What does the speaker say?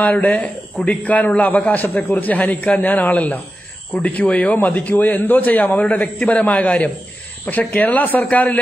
കുടിക്കാനുള്ള അവകാശത്തെക്കുറിച്ച് ഹനിക്കാൻ ഞാൻ ആളല്ല. കുടിക്കുകയോ മതിക്കുകയോ എന്തോ ചെയ്യാം, അവരുടെ വ്യക്തിപരമായ കാര്യം. പക്ഷെ കേരള സർക്കാരിലെ